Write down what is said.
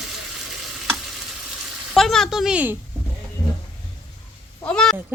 কই মা তুমি? ও মা।